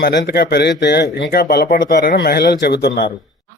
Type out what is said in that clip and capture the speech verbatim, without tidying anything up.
మరింతగా పెరిగితే ఇంకా బలపడతారని మహిళలు చెబుతున్నారు.